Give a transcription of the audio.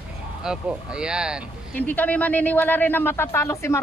Opo, ayan. Hindi kami maniniwala rin na matatalo si.